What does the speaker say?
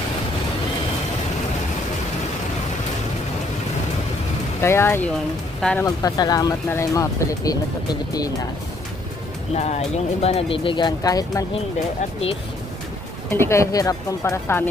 Kaya yun, sana magpasalamat na lang yung mga Pilipino sa Pilipinas na yung iba nabibigyan, kahit man hindi, at least hindi kayo hirap kumpara sa amin.